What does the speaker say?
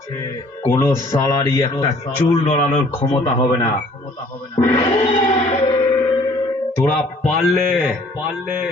কোন সালারই একটা চুল নড়ানোর ক্ষমতা হবে না। তোরা পারলে।